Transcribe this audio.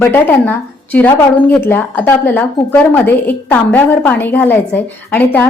बटाट्यांना चिरा पाडून घेतल्या. आता आपल्याला कुकरमध्ये एक तांब्याभर पाणी घालायचं आहे आणि त्या